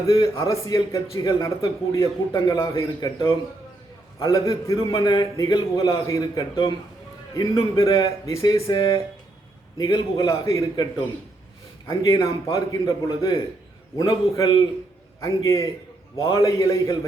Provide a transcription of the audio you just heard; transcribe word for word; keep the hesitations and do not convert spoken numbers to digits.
அது அரசியல் கட்சிகள் நடத்தக்கூடிய கூட்டங்களாக இருக்கட்டும், அல்லது திருமண நிகழ்வுகளாக இருக்கட்டும், இன்னும் பிற விசேஷ நிகழ்வுகளாக இருக்கட்டும், அங்கே நாம் பார்க்கின்ற பொழுது உணவுகள் அங்கே வாழை இலைகள்.